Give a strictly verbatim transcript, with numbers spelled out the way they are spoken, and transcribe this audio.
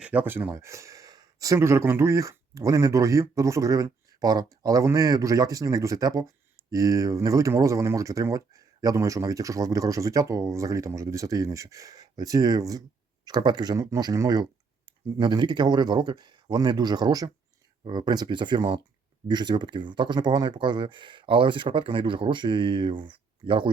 якості немає. Всім дуже рекомендую їх. Вони недорогі, до двохсот гривень пара, але вони дуже якісні, в них досить тепло. І в невеликі морози вони можуть витримувати. Я думаю, що навіть якщо у вас буде хороше взуття, то взагалі там може до десяти і нижче. Ці шкарпетки вже ношені мною не один рік, як я говорив, два роки. Вони дуже хороші. В принципі, ця фірма в більшості випадків також непогана, як показує. Але ці шкарпетки в неї дуже хороші, і я рахую,